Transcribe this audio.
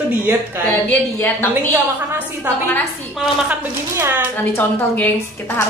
Diet kan? Ya, dia diet, tapi mending nggak makan nasi, tapi makan nasi. Malah makan beginian. Jangan dicontoh, gengs. Kita harus.